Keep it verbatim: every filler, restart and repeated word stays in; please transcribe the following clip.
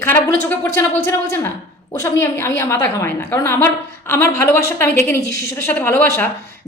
খারাপগুলো চোখে পড়ছে না, বলছে না, বলছে না, ওসব নিয়ে আমি আমি মাথা ঘামাই না। কারণ আমার আমার ভালোবাসাটা আমি দেখে নিয়েছি, শিশুটার সাথে ভালোবাসা।